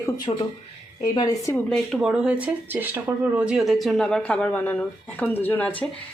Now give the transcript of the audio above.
খুব ছোট, এইবার এসছি, বুবলা একটু বড় হয়েছে, চেষ্টা করবো রোজই ওদের জন্য আবার খাবার বানানোর। এখন দুজন আছে।